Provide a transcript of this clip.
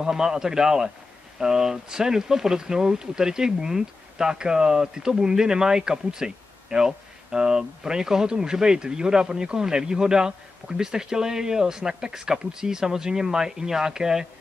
Nohama a tak dále. Co je nutno podotknout u tady těch bund, tak tyto bundy nemají kapuci. Jo? Pro někoho to může být výhoda, pro někoho nevýhoda. Pokud byste chtěli Snugpak s kapucí, samozřejmě mají i nějaké